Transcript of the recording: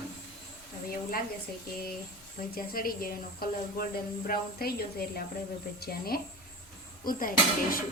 હવે એવું લાગે છે કે ભજીયા સડી ગયા, એનો colour golden brown થઈ ગયો છે, એટલે આપણે હવે ભજીયાને ઉતારી લઈશું.